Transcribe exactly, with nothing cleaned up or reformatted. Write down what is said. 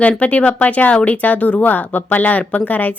गणपती बाप्पाच्या आवडीचा दुर्वा बाप्पाला अर्पण करायचा.